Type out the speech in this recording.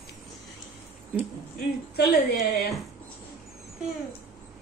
சொல்லு.